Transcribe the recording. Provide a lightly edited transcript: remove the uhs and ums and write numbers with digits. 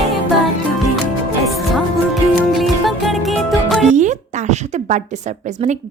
बात भी बस ख्वाबों की उंगली पकड़ के तू। বিয়ে, তার সাথে বার্থডে সারপ্রাইজ, মানে।